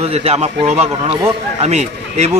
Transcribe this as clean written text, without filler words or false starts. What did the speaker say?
যেতিয়া আমাৰ পৌৰসভা গঠন হ'ব, আমি এইবোৰ।